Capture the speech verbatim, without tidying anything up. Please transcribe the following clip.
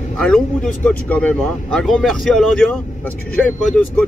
Un long bout de scotch quand même, hein. Un grand merci à l'Indien, parce que j'avais pas de scotch.